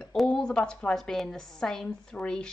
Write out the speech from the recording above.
All the butterflies being the same three